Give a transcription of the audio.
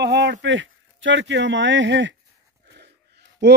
पहाड़ पे चढ़ के हम आए हैं। वो।